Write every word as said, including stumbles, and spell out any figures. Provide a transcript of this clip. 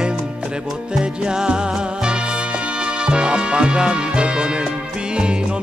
Entre botellas, apagando con el vino.